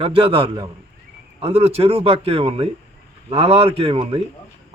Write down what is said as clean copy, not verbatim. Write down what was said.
కబ్జాదారులు ఎవరు, అందులో చెరువు పక్క ఏమున్నాయి, నాలాలకి ఏమున్నాయి,